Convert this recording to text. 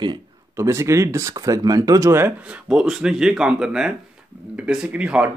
तो basically disc fragmenter जो है वो उसने ये काम करना है, बेसिकली हार्ड।